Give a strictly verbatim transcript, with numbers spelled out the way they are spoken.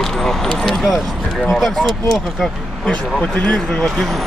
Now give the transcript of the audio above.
Алексей Николаевич, не так все плохо, как пишут по телевизору, пишут.